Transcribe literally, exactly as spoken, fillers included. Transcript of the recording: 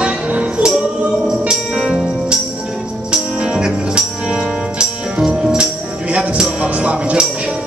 You ain't have to tell them about the Sloppy Joe.